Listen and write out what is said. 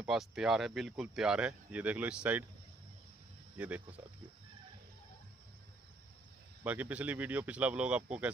पास तैयार है, बिल्कुल तैयार है। ये देख लो इस साइड, ये देखो साथियों। बाकी पिछली वीडियो, पिछला व्लॉग आपको कैसा।